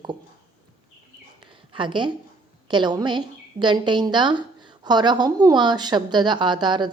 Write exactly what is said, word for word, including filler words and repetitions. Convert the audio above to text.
ಹಾಗೆ ಕೆಲವೊಮ್ಮೆ ಗಂಟೆಯಿಂದ ಹೊರಹೊಮ್ಮುವ ಶಬ್ದದ ಆಧಾರದ.